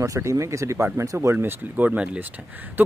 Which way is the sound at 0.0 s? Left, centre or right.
Right.